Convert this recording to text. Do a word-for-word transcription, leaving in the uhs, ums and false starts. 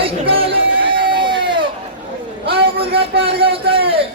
हा मुलगा पारगावचा आहे.